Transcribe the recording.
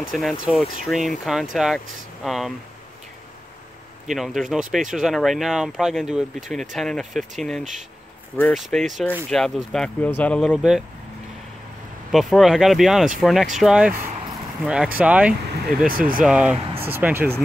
Continental ExtremeContact. You know, there's no spacers on it right now. I'm probably gonna do it between a 10 and a 15 inch rear spacer and jab those back wheels out a little bit. But for, I gotta be honest, for an xDrive or XI, this is suspension is